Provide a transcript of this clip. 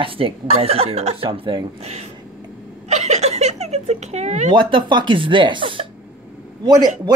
Plastic residue or something. I think it's a carrot. What the fuck is this? What?